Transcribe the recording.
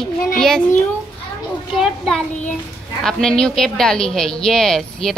मैंने yes, new cap डाली है। आपने न्यू कैप डाली है। यस, ये।